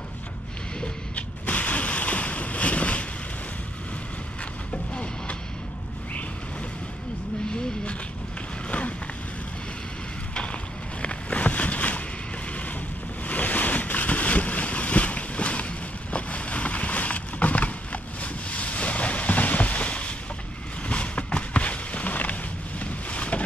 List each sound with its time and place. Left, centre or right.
1.1 s boat: left
4.9 s vehicle: left
8.6 s a sound: left
10.3 s boat: left
13.3 s boat: left
20.8 s a sound: left